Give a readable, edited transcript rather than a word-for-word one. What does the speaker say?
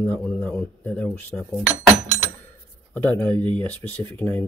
And that one and that one, they're all snap on. I don't know the specific name.